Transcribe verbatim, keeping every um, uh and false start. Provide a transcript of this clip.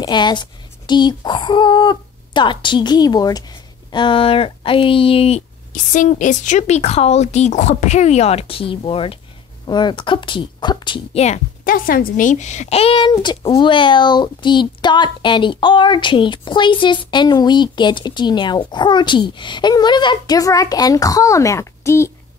As the Q dot T keyboard. Uh, I think it should be called the Qperiod keyboard or Qupty, Qupty, yeah, that sounds the name. And well, the dot and the R change places and we get the now QWERTY. And what about Dvorak and Colemak? The